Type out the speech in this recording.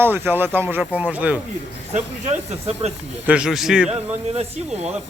Але там уже по можливості. Повірю. Все включається, все працює. Ти ж усі- Я не насилував, але.